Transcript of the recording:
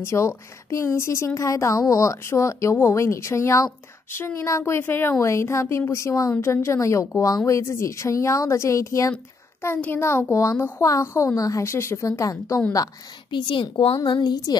求，并细心开导我说有我为你撑腰。诗妮娜贵妃认为，她并不希望真正的有国王为自己撑腰的这一天，但听到国王的话后呢，还是十分感动的。毕竟国王能理解。